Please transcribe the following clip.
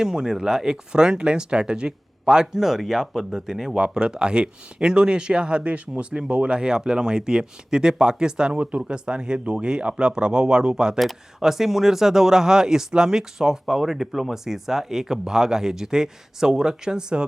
मुनीरला एक frontline strategic partner या पद्धतीने वापरत आहे. इंडोनेशिया हा देश मुस्लिम बहुल आहे, आपल्याला माहिती आहे. तिथे पाकिस्तान व तुर्कस्तान हे दोघेही आपला प्रभाव वाढवू पाहत आहेत. असीम मुनीरचा दौरा हा Islamic soft power डिप्लोमसीचा एक भाग आहे, जिथे संरक्षण.